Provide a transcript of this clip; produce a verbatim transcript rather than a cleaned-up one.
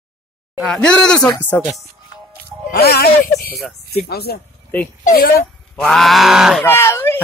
ನಿದ್ರ ನಿದ್ರ ಸಾವ್ಕಾಸ್. ವಾ.